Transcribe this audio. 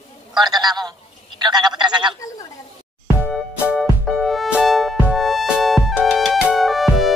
కోరుతున్నాము. ఇట్లు గంగపుత్ర సంఘం.